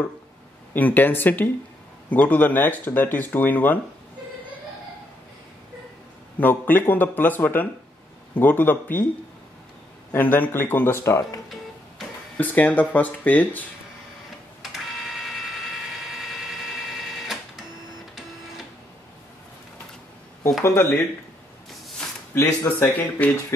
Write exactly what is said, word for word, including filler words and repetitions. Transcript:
Intensity. Go to the next, that is two in one. Now click on the plus button, go to the P and then click on the start. Scan the first page. Open the lid, place the second page.